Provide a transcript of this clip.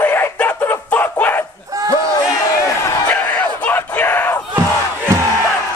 Ain't nothing to fuck with! Yeah, fuck yeah! Fuck yeah!